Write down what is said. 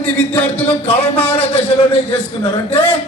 విద్యార్థులు కౌమార దశలోనే చేసుకున్నారు. అంటే.